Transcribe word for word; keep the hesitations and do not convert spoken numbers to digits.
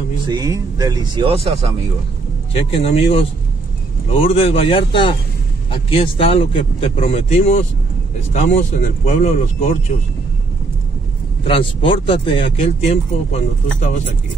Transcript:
Amigo. Sí, deliciosas, amigos. Chequen, amigos. Lourdes Vallarta, aquí está lo que te prometimos. Estamos en el pueblo de Los Corchos. Transpórtate a aquel tiempo cuando tú estabas aquí.